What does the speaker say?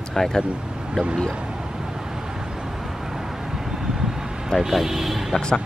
Hai thân đồng điệu, tay cành đặc sắc.